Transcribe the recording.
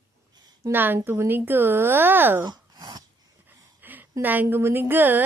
Nang kumuni go. Nang kumuni go.